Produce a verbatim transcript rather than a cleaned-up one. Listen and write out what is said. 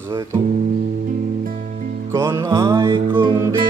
Rồi tôi còn ai cùng đi.